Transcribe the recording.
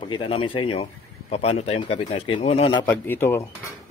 Pakita namin sa inyo paano tayo magkabit ng screen. Una na, pag ito